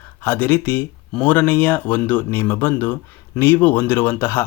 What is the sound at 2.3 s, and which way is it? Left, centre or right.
Speech, left.